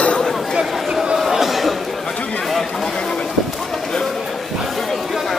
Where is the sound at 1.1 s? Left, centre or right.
Centre.